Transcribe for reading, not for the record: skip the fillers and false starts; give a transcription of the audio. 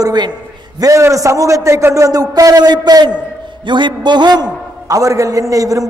வருவேன், வேறொரு சமூகத்தை கொண்டு வந்து உட்கார வைப்பேன். யுஹிப்புஹும், அவர்கள் என்னை விரும்ப.